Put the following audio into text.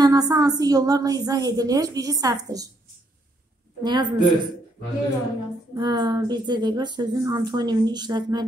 Mənası hansı yollarla izah edilir? Biri səhvdir. Nə yazmısınız? Bir dəqiqə, sözün antonimini işlətməklə.